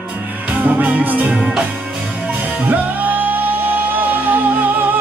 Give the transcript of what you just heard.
When we used to love.